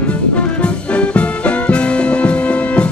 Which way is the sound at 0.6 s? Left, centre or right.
Left.